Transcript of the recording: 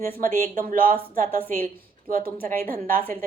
बिझनेसमध्ये एकदम लॉस जात असेल किंवा तुमचा काही धंदा असेल.